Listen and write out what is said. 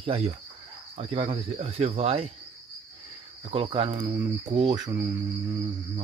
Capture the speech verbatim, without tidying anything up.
Aí, ó. Olha o que vai acontecer. Você vai, vai colocar num, num, num cocho, num, numa